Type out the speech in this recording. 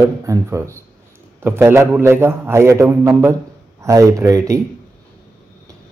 And first. तो पहला rule रहेगा high atomic number high priority.